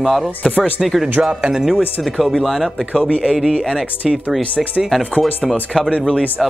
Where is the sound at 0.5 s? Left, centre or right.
Left.